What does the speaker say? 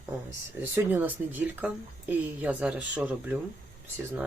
Ось. Сьогодні у нас неділька, і я зараз що роблю? Всі знають.